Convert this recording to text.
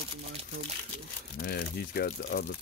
Yeah, he's got the other.